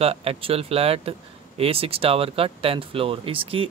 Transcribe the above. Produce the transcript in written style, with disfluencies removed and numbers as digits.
का actual flat A6 tower का 10th floor. इसकी